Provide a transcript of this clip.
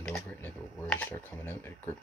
Over it, and if it were to start coming out, it grips.